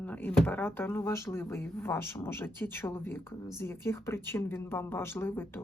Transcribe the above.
Імператор, ну, важливий в вашому житті чоловік. З яких причин він вам важливий, то